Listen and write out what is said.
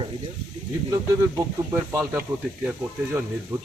বিপ্লব দেবের বক্তব্যের পাল্টা প্রতিক্রিয়া করতে যাওয়া নির্বোধ।